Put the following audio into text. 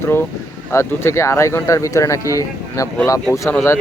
2 থেকে 2.5 ঘন্টার ভিতরে নাকি ভোলা পৌঁছানো যায়।